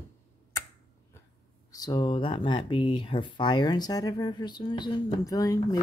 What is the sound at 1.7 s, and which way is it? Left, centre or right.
Speech, centre.